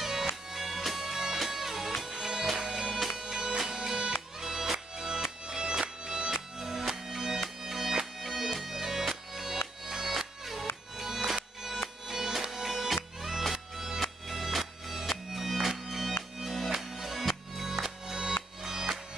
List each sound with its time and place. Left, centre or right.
0.0 s music: centre
6.3 s music: centre